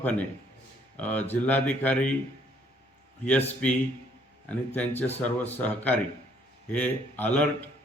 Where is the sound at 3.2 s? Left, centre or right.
Centre.